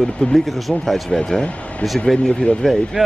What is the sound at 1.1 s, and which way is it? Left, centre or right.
Speech, left.